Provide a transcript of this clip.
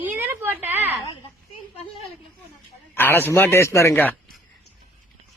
நீ தானே போட்ட. அட சும்மா டேஸ்ட் பாருங்க.